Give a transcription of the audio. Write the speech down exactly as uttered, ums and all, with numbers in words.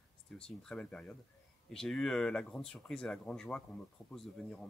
C'était aussi une très belle période. Et j'ai eu la grande surprise et la grande joie qu'on me propose de venir en